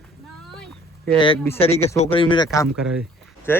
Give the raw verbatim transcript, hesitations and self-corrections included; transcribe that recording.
કે એક બિચારી કે છોકરી મેરે કામ કરાવે. જય.